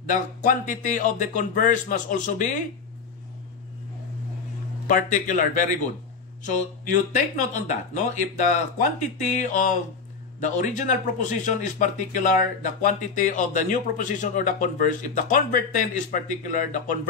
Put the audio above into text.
The quantity of the converse must also be particular. Very good. So you take note on that, no? If the quantity of the original proposition is particular, the quantity of the new proposition or the converse, if the convertend is particular, the converse.